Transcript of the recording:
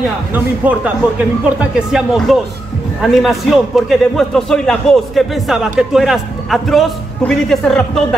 No me importa, porque me importa que seamos dos. Animación, porque demuestro soy la voz. ¿Qué pensabas? ¿Que tú eras atroz? Tú viniste a hacer rap tonda.